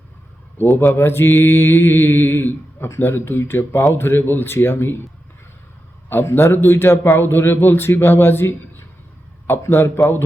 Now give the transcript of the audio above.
ও বাবাজি, আপনার দুইটা পাও ধরে বলছি আমি, আপনার দুইটা পাও ধরে বলছি বাবাজি, আপনার পাও।